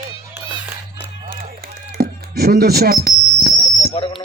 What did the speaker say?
সুন্দর শট।